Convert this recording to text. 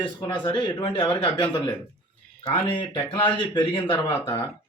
చేసుకున్నా సరే ఎటువంటి ఎవరికి అభ్యంతరం లేదు. కానీ టెక్నాలజీ పెరిగిన తర్వాత.